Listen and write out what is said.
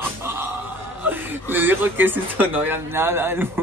Le dijo que es esto, no había nada.